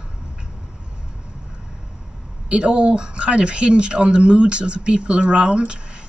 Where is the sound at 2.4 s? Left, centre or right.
Right.